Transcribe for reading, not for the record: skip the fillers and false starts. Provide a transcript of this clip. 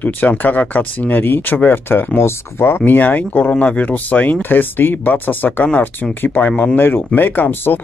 Հանրապետության քաղաքացիների չվերթը Մոսկվա միայն կորոնավիրուսային թեստի բացասական արդյունքի պայմաններում։ Մեկ ամսով։